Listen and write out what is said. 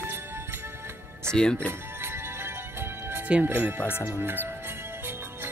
Siempre, siempre me pasa lo mismo.